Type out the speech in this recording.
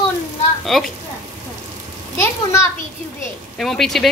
Okay. This will not be too big. It won't be too big?